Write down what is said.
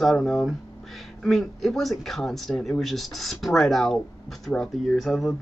I don't know. I mean, it wasn't constant. It was just spread out throughout the years.